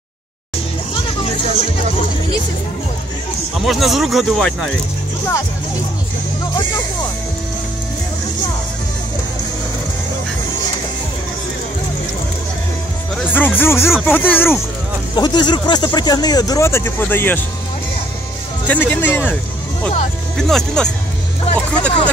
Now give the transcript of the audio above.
Хто не повернеться, міліція свободи. А можна з рук годувати навіть. Будь ласка, не візьміть. Ну одного. Ну, будь ласка. З рук, з рук, з рук, погодуй з рук. Погодуй з рук, просто протягни до рота, ти подаєш. Тяни, тяни, тяни. От, піднос, піднос. О, круто, круто.